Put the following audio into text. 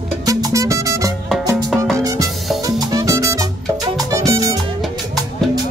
(no speech)